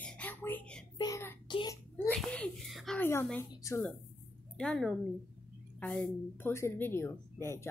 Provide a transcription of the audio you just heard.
And we finna get lit. Alright, y'all, man. So look, y'all know me. I posted a video that y'all.